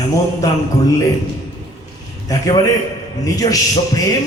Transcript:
এমন দান করলেন, একেবারে নিজস্ব প্রেম।